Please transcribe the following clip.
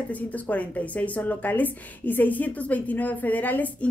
746 son locales y 629 federales.